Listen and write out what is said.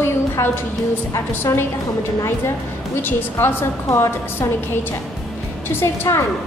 You how to use ultrasonic homogenizer, which is also called sonicator. To save time,